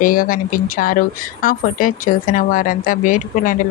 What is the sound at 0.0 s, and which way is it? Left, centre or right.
Speech, left.